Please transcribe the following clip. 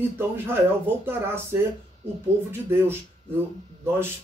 Então Israel voltará a ser o povo de Deus. Nós